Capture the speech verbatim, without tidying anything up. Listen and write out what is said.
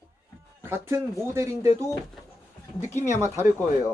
같은 모델인데도 느낌이 아마 다를 거예요.